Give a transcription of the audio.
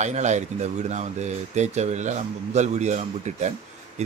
Final ஆயிடுச்சு இந்த வீடு. நான் வந்து தேய்ச்ச வீடில் நம்ம முதல் வீடியோ நான் விட்டுட்டேன்.